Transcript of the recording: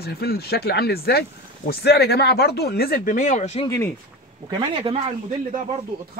شايفين الشكل عامل إزاي، والسعر يا جماعة برضو نزل ب 120 جنيه. وكمان يا جماعة الموديل ده برضو.